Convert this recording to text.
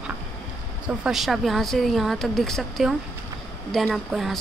So first आप यहाँ से यहाँ तक दिख सकते हो, then आपको यहाँ।